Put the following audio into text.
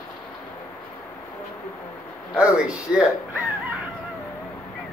Holy shit.